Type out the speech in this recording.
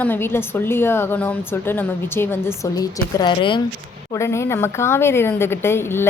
நம்ம வீட்டில் சொல்லியே ஆகணும்னு சொல்லிட்டு நம்ம விஜய் வந்து சொல்லிட்டு இருக்கிறாரு. உடனே நம்ம காவேரி இருந்துக்கிட்டு இல்லை.